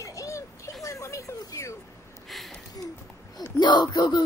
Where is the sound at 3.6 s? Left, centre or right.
Left.